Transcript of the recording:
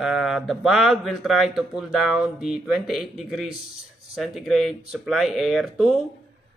The valve will try to pull down the 28 degrees centigrade supply air to